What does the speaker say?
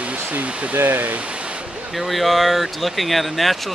You see today. Here we are looking at a natural